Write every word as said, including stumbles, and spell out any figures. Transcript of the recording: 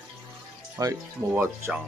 はい、モバちゃん。